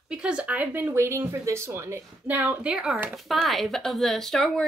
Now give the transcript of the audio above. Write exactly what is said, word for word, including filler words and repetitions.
Because I've been waiting for this one. Now, there are five of the Star Wars